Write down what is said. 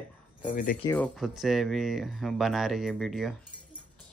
तो अभी देखिए वो खुद से भी बना रही है वीडियो।